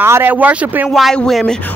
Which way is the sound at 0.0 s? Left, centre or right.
Right.